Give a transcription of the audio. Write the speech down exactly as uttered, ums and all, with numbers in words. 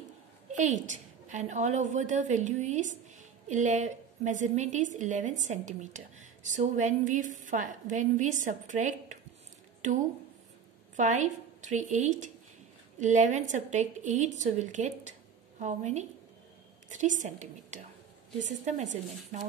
eight, and all over the value is eleven, measurement is eleven centimeter. So when we when we subtract two, five, three, eight, eleven subtract eight, so we'll get how many? three centimeter. This is the measurement. Now.